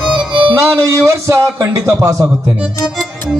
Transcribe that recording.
ನಾನು ಈ ವರ್ಷ ಖಂಡಿತ ಪಾಸ್ ಆಗುತ್ತೇನೆ.